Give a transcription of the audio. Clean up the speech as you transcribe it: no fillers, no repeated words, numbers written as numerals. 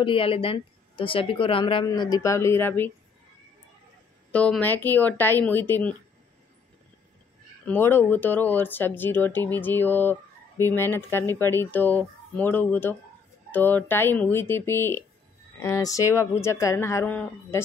दीपावली वाले दिन। तो सभी को राम राम दीपावली रा भी। तो मैं की और टाइम हुई थी मोड़ो हुओ तो रो और सब्जी रोटी बीजी वो भी मेहनत करनी पड़ी तो मोड़ो हुओ तो टाइम हुई थी भी सेवा पूजा करना हारू।